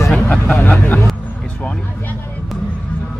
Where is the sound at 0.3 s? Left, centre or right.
Left.